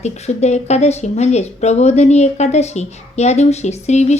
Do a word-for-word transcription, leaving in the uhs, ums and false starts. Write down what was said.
कार्तिक शुद्ध एकादशी म्हणजेच प्रबोधिनी एकादशी या दिवशी श्री.